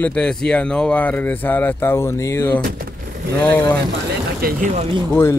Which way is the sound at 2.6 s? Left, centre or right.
Right.